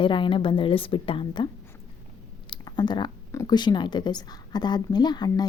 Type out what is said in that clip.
ರಾಯನೇ ಬಂದು ಅಳಿಸ್ಬಿಟ್ಟ ಅಂತ ಒಂಥರ ಖುಷಿನೂ ಆಯಿತು ಗೈಸ್. ಅದಾದಮೇಲೆ ಅಣ್ಣ.